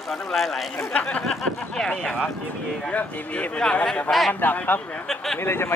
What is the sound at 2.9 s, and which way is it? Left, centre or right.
Speech, left.